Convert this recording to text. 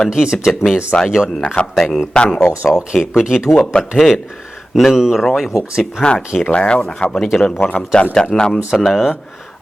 วันที่ 17 เมษายนนะครับแต่งตั้งอสเขตพื้นที่ทั่วประเทศ 165 เขตแล้วนะครับ วันนี้เจริญพรคำจันทร์จะนำเสนอ